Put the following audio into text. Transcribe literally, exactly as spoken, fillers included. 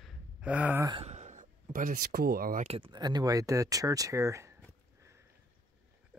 Uh, but it's cool, I like it. Anyway, the church here.